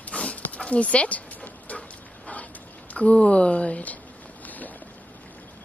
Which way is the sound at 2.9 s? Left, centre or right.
Left.